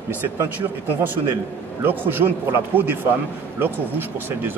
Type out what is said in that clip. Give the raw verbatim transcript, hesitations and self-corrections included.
Mais cette peinture est conventionnelle. L'ocre jaune pour la peau des femmes, l'ocre rouge pour celle des hommes.